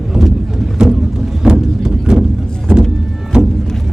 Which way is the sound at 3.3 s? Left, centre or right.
Centre.